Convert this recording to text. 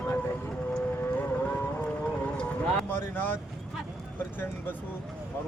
મારી નાથ પરિચરણ બસુ. મારું.